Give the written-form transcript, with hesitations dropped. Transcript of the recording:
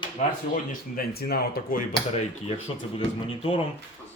На сьогоднішній день ціна отакої батарейки, якщо це буде з монітором,